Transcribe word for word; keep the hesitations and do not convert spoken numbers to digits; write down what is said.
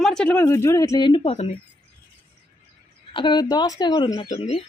టమాటా చెట్లు కూడా చూడు ఎట్లా ఎండిపోతున్నాయి. అక్కడ దోసకాయ కూడా ఉన్నట్టుంది.